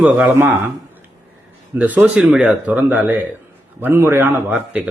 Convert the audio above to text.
காலமாக இந்த social media திறந்தாலே வன்முறையான வார்த்தைகள்.